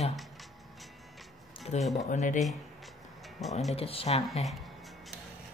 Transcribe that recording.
Từ từ bỏ lên đây đi, bỏ lên đây chất sáng này.